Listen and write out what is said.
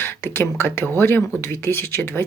Таким категоріям у 2020.